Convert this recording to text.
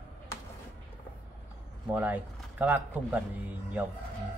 Mùa này các bác không cần gì nhiều.